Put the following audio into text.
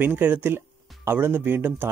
പിൻകഴുത്തിൽ അവിടുന്ന് വീണ്ടും.